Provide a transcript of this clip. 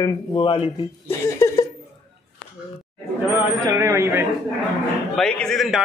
वो वाली थी। चलो आज चल रहे हैं वहीं पे भाई, किसी दिन।